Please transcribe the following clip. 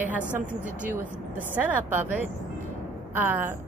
It has something to do with the setup of it.